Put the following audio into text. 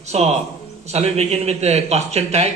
So, shall we begin with the question tag?